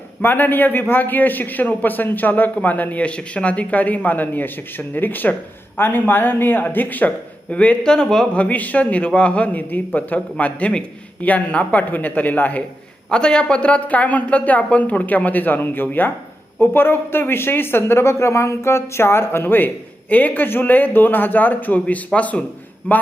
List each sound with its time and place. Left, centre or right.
0.2 s a man's voice: left; by 8.4 s centre
8.4 s a man's voice: left
13.1 s a man's voice: centre